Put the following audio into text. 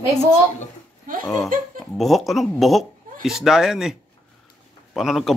May buhok. Oh, buhok? Anong buhok? Isda yan eh. Paano nagka